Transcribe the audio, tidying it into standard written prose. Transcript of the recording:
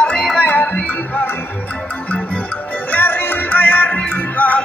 Arriba y arriba, y arriba y arriba.